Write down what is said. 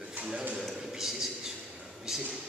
Finale épicée, c'était super. Mais c'est.